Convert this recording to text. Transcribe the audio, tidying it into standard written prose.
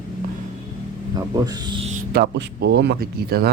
Tapos po makikita.